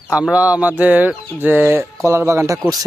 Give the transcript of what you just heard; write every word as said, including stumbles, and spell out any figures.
আমরা আমাদের যে কলার বাগানটা করছি।